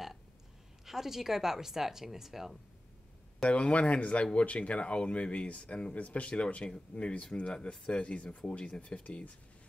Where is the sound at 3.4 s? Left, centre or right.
Left.